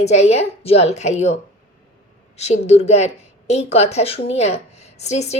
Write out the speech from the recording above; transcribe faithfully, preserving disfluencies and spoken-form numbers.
যাইয়া জল খাইও। শিবদুর্গার এই কথা শুনিয়া শ্রী শ্রী।